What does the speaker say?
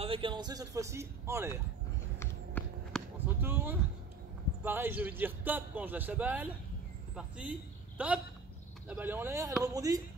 Avec un lancer cette fois-ci en l'air. On se retourne. Pareil, je vais dire top quand je lâche la balle. C'est parti. Top. La balle est en l'air, elle rebondit.